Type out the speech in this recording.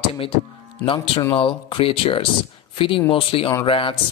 Timid, nocturnal creatures, feeding mostly on rats,